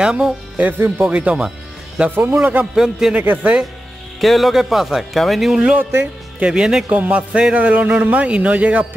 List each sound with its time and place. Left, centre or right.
0.0 s speech: centre
0.7 s speech: right
1.0 s music: right
2.0 s speech: right
2.6 s a man's voice: centre
3.2 s music: right
4.2 s speech: centre
6.4 s a man's voice: centre
6.9 s music: right